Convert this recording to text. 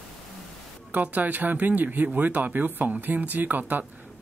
國際唱片業協會代表馮添枝覺得。